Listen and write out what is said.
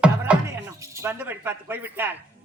தவறான எண்ணம். வந்த வழி பார்த்து போய்விட்டால்.